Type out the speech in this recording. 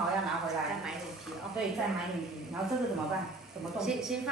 要拿回来。再买一点皮哦。对，再买点皮。然后这个怎么办？怎么动？先。